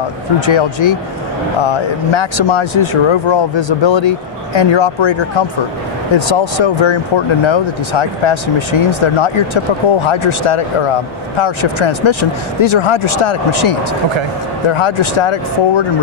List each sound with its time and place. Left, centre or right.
0.5 s speech: left
6.1 s speech: left